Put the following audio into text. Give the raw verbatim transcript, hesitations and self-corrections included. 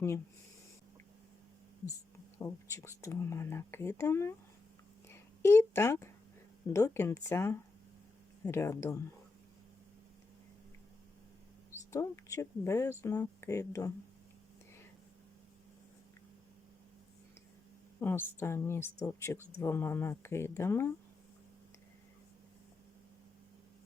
Стовпчик з двома накидами. І так до кінця ряду. Стовпчик без накиду. Останній стовпчик з двома накидами.